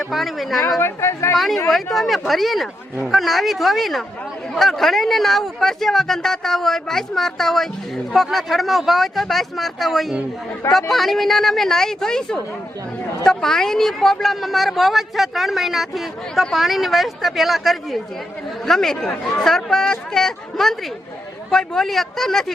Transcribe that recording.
પાણી વિના પાણી હોય તો અમે ભરીએ ને, કે નાવી ધોવી ને તો ઘણીને નાવું પરસેવા ગંધાતા હોય, બાઈસ મારતા હોય, કોકના થડમાં ઊભા હોય તો બાઈસ મારતા હોય, તો પાણી વિના અમે નાહી ધોઈશું. તો પાણીની પ્રોબ્લેમ અમારે બહુ જ છે 3 મહિનાથી. તો પાણીની વ્યવસ્થા પહેલા કરી દેજે ગમે તે સરપંચ કે મંત્રી કોઈ બોલી શકતા નથી.